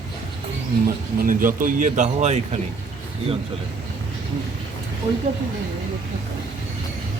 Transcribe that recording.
মানে যত ইয়ে দাহ হয় এখানে এই অঞ্চলে। ওইটা তুলে।